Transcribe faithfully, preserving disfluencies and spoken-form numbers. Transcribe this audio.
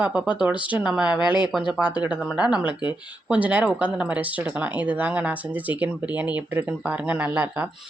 அப்பப்போ தொடச்சிட்டு நம்ம வேலையை கொஞ்சம் பார்த்துக்கிட்டு இருந்தோம்னா நம்மளுக்கு கொஞ்சம் நேரம் உட்காந்து நம்ம ரெஸ்ட் எடுக்கலாம். இதுதாங்க நான் செஞ்ச சிக்கன் பிரியாணி. எப்படி இருக்குன்னு பாருங்கள், நல்லா இருக்கா?